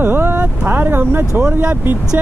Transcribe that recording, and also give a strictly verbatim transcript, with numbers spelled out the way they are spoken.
थार हमने छोड़ दिया पीछे।